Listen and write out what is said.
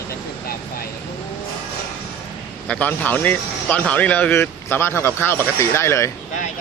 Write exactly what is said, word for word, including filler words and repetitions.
จะขึ้นตามไฟ แต่ตอนเผานี่ตอนเผานี่เราคือสามารถทำกับข้าวปกติได้เลย ได้.